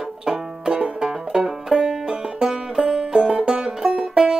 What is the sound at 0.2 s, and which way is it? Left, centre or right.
Banjo, right.